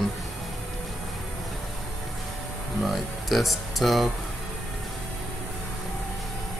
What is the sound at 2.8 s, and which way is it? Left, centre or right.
Speech, centre.